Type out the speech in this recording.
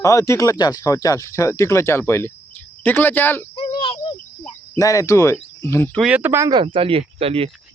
हो, तिकडं चाल. हो, चाल, तिकडं चाल, पहिले तिकडं चाल. नाही नाही, तू येत मांग. चाल ये, चाल ये.